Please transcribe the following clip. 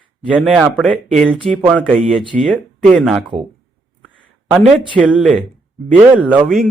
જેને આપણે એલચી પણ કહીએ છીએ, તે નાખો અને છેલ્લે 2 લવિંગ.